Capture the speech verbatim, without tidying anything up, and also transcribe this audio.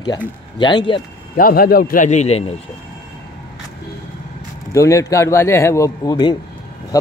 क्या हम जाएंगे अब, क्या फायदा ट्राली लेने से। डोनेट कार्ड वाले हैं वो वो भी।